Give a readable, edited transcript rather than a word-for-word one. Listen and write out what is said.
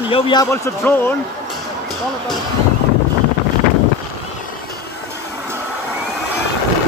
Here we have also drone.